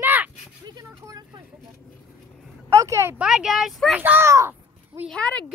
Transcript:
Not. We can record us playing football. Okay, bye guys. Freak off! We had a good.